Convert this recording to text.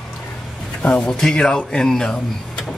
We'll take it out and